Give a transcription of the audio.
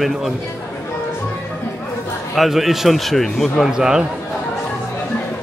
Und also ist schon schön, muss man sagen.